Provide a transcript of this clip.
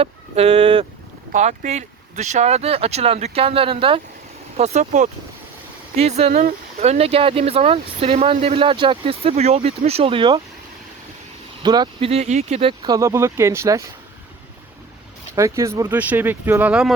Park Bey dışarıda açılan dükkanlarında pasaport pizzanın önüne geldiğimiz zaman Süleyman Demirel Caddesi bu yol bitmiş oluyor. Durak bir de iyi ki de kalabalık gençler. Herkes burada şey bekliyorlar ama.